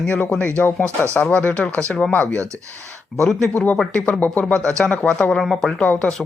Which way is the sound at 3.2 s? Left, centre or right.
Centre.